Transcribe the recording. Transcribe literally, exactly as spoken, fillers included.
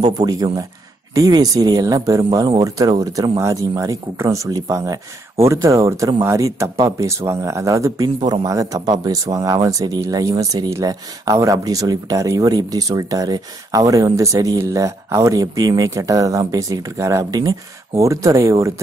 பிடிக்குங்க. டிவி சீரியல்னால் பெரும்பாலும் ஒருத்தரை ஒருத்தர் மாறி மாறி குற்றம் சொல்லிப்பாங்க. ஒருத்தரை ஒருத்தர் மாறி தப்பாக பேசுவாங்க. அதாவது பின்புறமாக தப்பாக பேசுவாங்க. அவன் சரியில்லை, இவன் சரியில்லை, அவர் அப்படி சொல்லிவிட்டாரு, இவர் இப்படி சொல்லிட்டாரு, அவர் வந்து சரியில்லை, அவர் எப்பயுமே கெட்டதை தான் பேசிக்கிட்டு இருக்காரு அப்படின்னு ஒருத்தரை ஒருத்தர்.